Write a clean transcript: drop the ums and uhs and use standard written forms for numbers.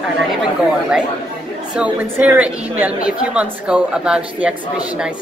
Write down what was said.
And I live in Galway. So when Sarah emailed me a few months ago about the exhibition, I